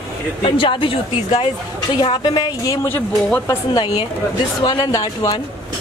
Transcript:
Punjabi juttis guys. तो यहाँ पे मैं ये मुझे बहुत पसंद आई है, this one and that one.